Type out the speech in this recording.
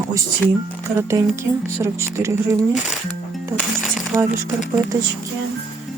Ось ці коротенькі, 44 гривні. Також цікаві шкарпеточки.